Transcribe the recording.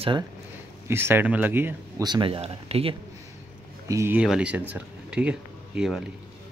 है, इस साइड में लगी है, उसमें जा रहा है, ठीक है। ये वाली सेंसर, ठीक है, ये वाली।